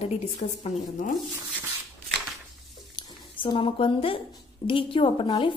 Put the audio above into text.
Already discuss பண்ணியிருந்தோம். So நமக்கு வந்து டிக்யூ அப்படின்னாலே